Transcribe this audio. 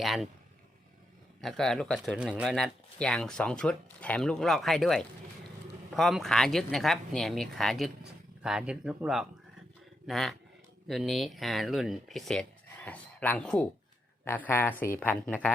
อัน แล้วก็ลูกกระสุน100นัดยาง2ชุด แถมลูกลอกให้ด้วย พร้อมขายึดนะครับ เนี่ยมีขายึดลูกลอก นะฮะรุ่นนี้รุ่นพิเศษ รางคู่ ราคา 4,000 นะครับ